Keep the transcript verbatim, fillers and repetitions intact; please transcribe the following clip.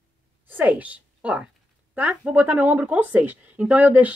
Seis, ó, tá? Vou botar meu ombro com seis. Então, eu deixei.